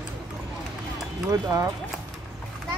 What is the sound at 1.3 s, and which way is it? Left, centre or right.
Speech, right.